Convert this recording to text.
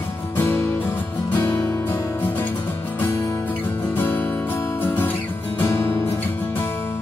(no speech)